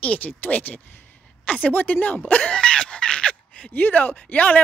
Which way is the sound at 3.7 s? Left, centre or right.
Left.